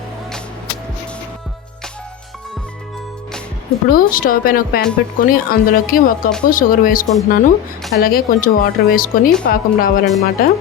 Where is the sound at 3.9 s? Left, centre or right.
Left.